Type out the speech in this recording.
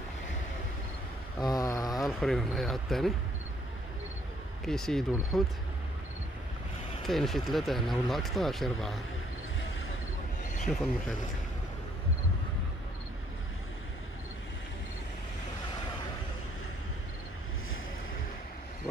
الآخرين هنايا عاوتاني كيصيدوا الحوت، كاين شي ثلاثة هنا ولا أكثر، شي أربعة. شوفوا المشاهدين.